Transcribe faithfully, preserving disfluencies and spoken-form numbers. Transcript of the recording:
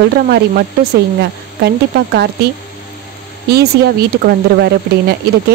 சொல்கிற மாதிரி மட்டும் செய்யுங்க, கண்டிப்பாக கார்த்தி ஈஸியாக வீட்டுக்கு வந்துடுவார் அப்படின்னு. இதை கே.